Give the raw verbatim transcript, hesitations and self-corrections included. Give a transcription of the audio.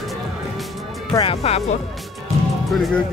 Proud Papa. Pretty good.